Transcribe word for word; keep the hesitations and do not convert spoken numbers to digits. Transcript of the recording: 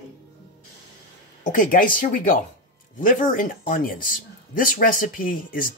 Okay, guys, here we go. Liver and onions. This recipe is